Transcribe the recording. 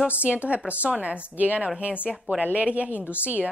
Cientos de personas llegan a urgencias por alergias inducidas.